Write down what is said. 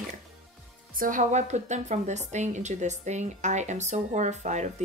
Here. So how I put them from this thing into this thing, I am so horrified of the